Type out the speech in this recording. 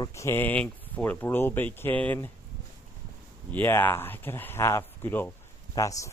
King for the brutal bacon. Yeah, I can have good old fast.